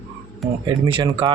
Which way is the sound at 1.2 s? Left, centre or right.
Centre.